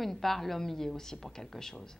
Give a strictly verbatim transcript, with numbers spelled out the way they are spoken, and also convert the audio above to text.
Une part, l'homme y est aussi pour quelque chose.